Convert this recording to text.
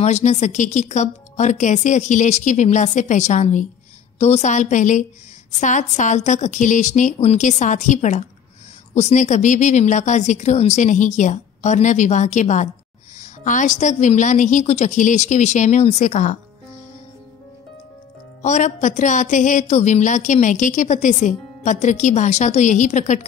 समझ न सके कि कब और कैसे अखिलेश की विमला से पहचान हुई। 2 साल पहले 7 साल तक अखिलेश ने उनके साथ ही पढ़ा। उसने कभी भी विमला का जिक्र उनसे नहीं किया और न विवाह के बाद। आज तक विमला ने ही कुछ अखिलेश के विषय में उनसे कहा। और अब पत्र आते हैं तो विमला के मैके के पते से। पत्र की भाषा तो यही प्रकट।